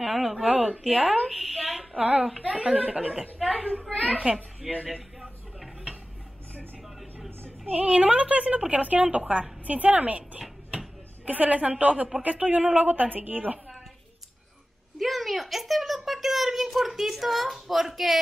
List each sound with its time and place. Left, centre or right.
0.0 s a woman's voice: centre
1.3 s a sound: centre
2.0 s a woman's voice: right
3.4 s a woman's voice: centre
4.2 s a child's voice: right
7.7 s a woman's voice: right
8.0 s a woman's voice: right
15.0 s a child's voice: centre